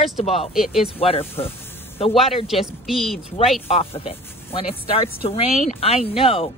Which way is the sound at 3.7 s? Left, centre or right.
Left.